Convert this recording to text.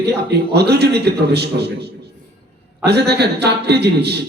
আপনি অধোযোনিতে প্রবেশ করবেন। আচ্ছা দেখেন, চারটি জিনিস।